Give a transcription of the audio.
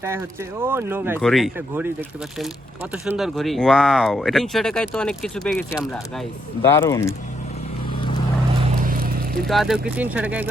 এটাই হচ্ছে ও no guys, ঘড়ি। একটা ঘড়ি দেখতে পাচ্ছেন, কত সুন্দর ঘড়ি। ওয়াও, এটা 300 টাকায় তো অনেক কিছু পেয়ে গেছি আমরা গাইস। দারুণ। কিন্তু আদৌ কি 300 টাকায়?